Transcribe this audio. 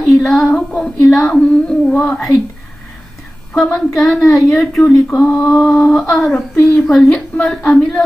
إلهكم إله واحد فمن كان يرجو لقاء ربه فليعمل عملا.